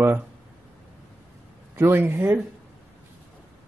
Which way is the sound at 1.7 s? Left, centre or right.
Right.